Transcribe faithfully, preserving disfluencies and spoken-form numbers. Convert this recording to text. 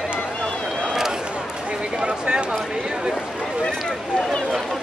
Eigum við ekki bara að segja það?